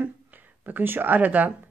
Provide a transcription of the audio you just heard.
Bakın şu aradan.